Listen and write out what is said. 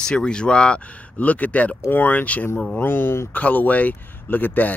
Series rod. Look at that orange and maroon colorway. Look at that.